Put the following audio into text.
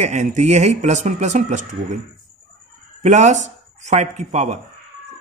N तो ये है +1 +1 +2 हो गई, प्लस 5 की पावर।